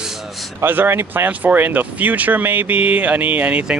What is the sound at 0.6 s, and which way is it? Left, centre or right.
Speech, right.